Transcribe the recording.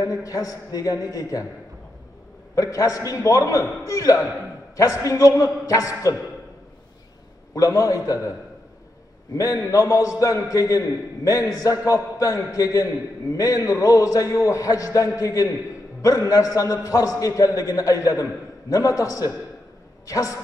Kasb degani ekan. Bir kasbing bormi? Uylan. Kasbing yo'qmi? Kasb qil. Ulamo aytadi: men namozdan keyin, men zakotdan keyin, men ro'zayu hajdan keyin bir narsani farz ekanligini angladim. Nima taqsir? Kasb.